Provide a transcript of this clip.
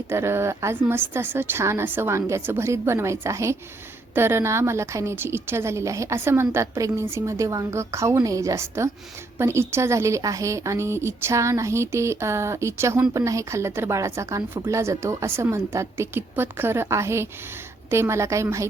तर आज मस्त असं छान असं वांग्याचं भरीत बनवायचं आहे. तर ना मला खाण्याची इच्छा झालेली आहे. असं म्हणतात प्रेग्नेन्सीमध्ये वांगं खाऊ नये जास्त, पण इच्छा झालेली आहे आणि इच्छा नाही ते इच्छा होऊन पण नाही खाल्लं तर बाळाचा कान फुटला जातो असं म्हणतात. ते कितपत खरं आहे ते मला काही माहीत.